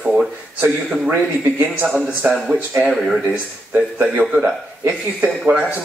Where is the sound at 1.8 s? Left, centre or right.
Centre.